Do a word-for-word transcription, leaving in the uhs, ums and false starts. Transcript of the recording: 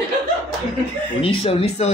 Unisa, unisa.